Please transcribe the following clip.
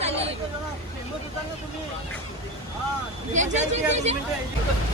जे, जे, जे, जे, जे.